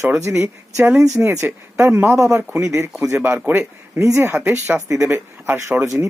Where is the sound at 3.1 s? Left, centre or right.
Right.